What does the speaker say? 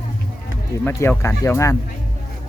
ที่มาเที่ยวการเที่ยวงาน